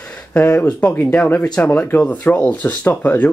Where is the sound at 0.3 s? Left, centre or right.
Left.